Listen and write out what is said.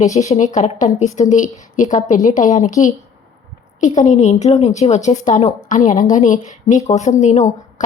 డెసిషనే correct అనిపిస్తుంది. ఇక పెళ్లి టయానికి ఇక నేను ఇంట్లో నుంచి వచ్చేస్తాను అని అనగానే, నీ కోసం నేను.